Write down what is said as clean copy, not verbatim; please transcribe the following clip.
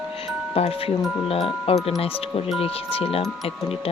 পারফিউমগুলো organised করে রেখেছিলাম, এখন এটা।